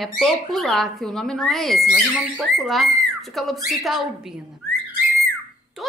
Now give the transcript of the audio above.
Popular, que o nome não é esse, mas o nome popular de Calopsita albina.